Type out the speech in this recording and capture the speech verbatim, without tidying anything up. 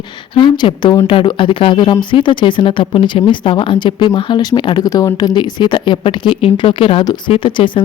రామ్ చెప్తూ ఉంటాడు. అది కాదు రామ్, సీత చేసిన తప్పుని క్షమిస్తావా అని చెప్పి మహాలక్ష్మి అడుగుతూ ఉంటుంది. సీత ఎప్పటికీ ఇంట్లోకి రాదు. సీత చేసిన.